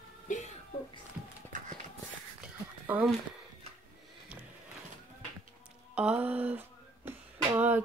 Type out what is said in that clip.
Oops.